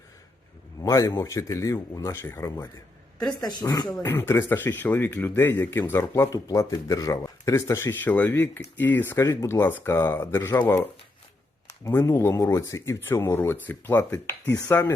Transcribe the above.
Маємо вчителів у нашій громаді? 306 чоловік. 306 чоловік людей, яким зарплату платить держава. 306 чоловік. І скажіть, будь ласка, держава в минулому році і в цьому році платить ті самі